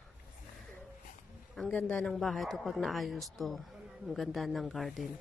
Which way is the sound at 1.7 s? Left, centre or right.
Centre.